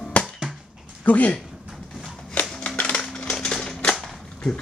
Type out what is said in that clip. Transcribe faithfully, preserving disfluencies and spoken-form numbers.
Go get it. Good.